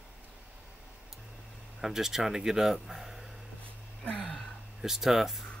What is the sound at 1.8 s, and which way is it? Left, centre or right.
Speech, centre.